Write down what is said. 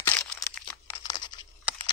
(no speech)